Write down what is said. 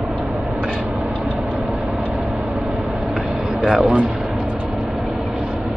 I hate that one.